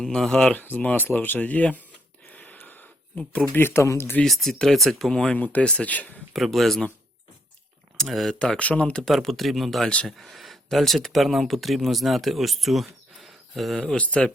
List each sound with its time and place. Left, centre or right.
0.0 s speech: centre
0.5 s speech: left
2.3 s a sound: left
3.5 s speech: left
4.2 s speech: centre
5.4 s speech: left
6.3 s speech: centre
7.9 s speech: centre
8.4 s speech: centre
9.0 s speech: centre
9.8 s speech: centre
10.1 s speech: centre
13.8 s speech: centre